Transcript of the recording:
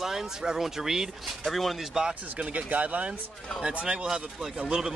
Guidelines for everyone to read. Every one of these boxes is going to get guidelines, and tonight we'll have a little bit.